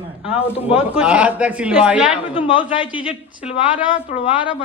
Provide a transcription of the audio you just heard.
हाँ वो तुम बहुत कुछ आज तक सिलवा ही रहा इस फ्लैट में तुम बहुत सारी चीजें सिलवा रहा हो, तुड़वा रहा हो।